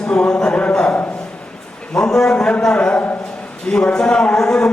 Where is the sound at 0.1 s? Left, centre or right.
Centre.